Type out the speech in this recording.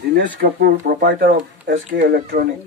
Dinesh Kapoor, proprietor of SK Electronic.